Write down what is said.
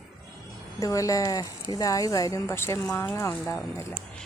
ഇതുപോലെ ഇതായി വരും, പക്ഷേ മാങ്ങ ഉണ്ടാവുന്നില്ല.